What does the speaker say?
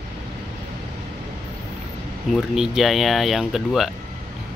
Murni Jaya yang kedua.